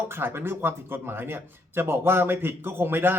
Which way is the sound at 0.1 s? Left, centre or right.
Right.